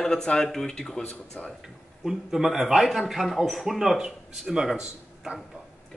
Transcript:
Zahl durch die größere Zahl. Und wenn man erweitern kann auf 100, ist immer ganz dankbar.